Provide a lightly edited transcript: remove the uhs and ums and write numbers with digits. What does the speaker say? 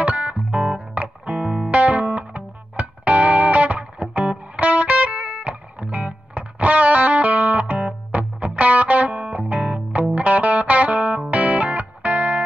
(no speech)